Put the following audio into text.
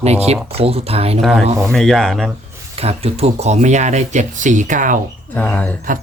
ในคลิปโค้งสุดท้ายนะ ใช่ พ่อเนาะ ขอแม่ย่านั้น ครับจุดธูปขอแม่ย่าได้749 ใช่ ถ้า